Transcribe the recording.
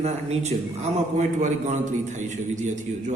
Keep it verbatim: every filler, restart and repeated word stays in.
નીચેનું. આમાં પોઈન્ટ વાળી ગણતરી થાય છે વિદ્યાર્થીઓ. જો.